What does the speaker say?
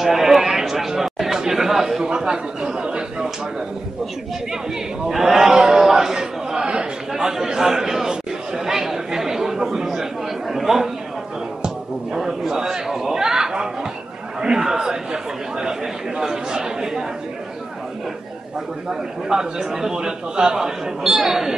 Patrzę z tym murem, to zawsze.